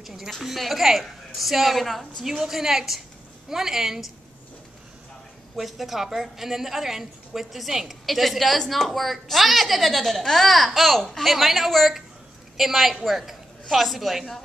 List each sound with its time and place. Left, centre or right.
0.0 s dog: centre
0.3 s a woman's voice: centre
2.2 s a woman's voice: centre
5.6 s a woman's voice: centre